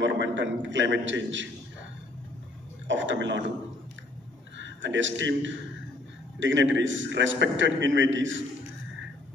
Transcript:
Environment and Climate Change of Tamil Nadu, and esteemed dignitaries, respected invitees,